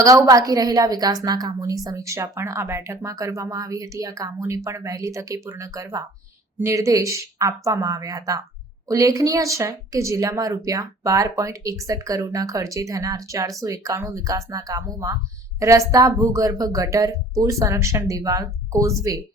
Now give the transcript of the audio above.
અગાઉ બાકી રહેલા વિકાસના કામોની સમીક્ષા પણ આ બેઠકમાં કરવામાં આવી હતી. આ કામોને પણ વહેલી તકે પૂર્ણ કરવા નિર્દેશ આપવામાં આવ્યા હતા. ઉલ્લેખનીય છે કે જિલ્લામાં રૂપિયા 12.61 કરોડના ખર્ચે થનાર 491 વિકાસના કામોમાં રસ્તા, ભૂગર્ભ ગટર, પૂર સંરક્ષણ દિવાલ, કોઝવે.